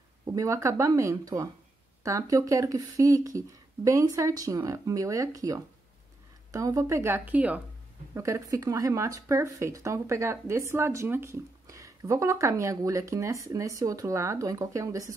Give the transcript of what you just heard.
O meu acabamento, ó, tá? Porque eu quero que fique bem certinho, o meu é aqui, ó. Então, eu vou pegar aqui, ó, eu quero que fique um arremate perfeito. Então, eu vou pegar desse ladinho aqui. Eu vou colocar minha agulha aqui nesse outro lado, ó, em qualquer um desses.